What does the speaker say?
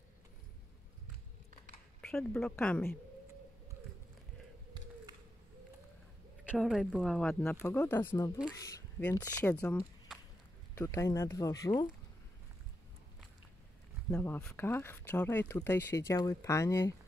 Przed blokami. Wczoraj była ładna pogoda znowuż, więc siedzą tutaj na dworzu, na ławkach. Wczoraj tutaj siedziały panie.